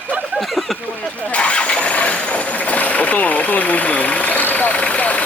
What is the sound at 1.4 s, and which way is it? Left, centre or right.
Speech, left.